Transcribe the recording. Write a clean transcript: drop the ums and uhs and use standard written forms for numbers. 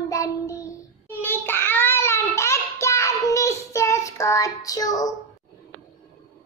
ఉందండి. కావాలంటే గార్నిష్ చేసుకోవచ్చు.